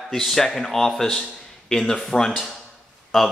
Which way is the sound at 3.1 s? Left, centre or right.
Centre.